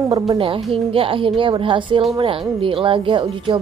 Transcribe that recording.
Berbenah hingga akhirnya berhasil menang di laga uji coba.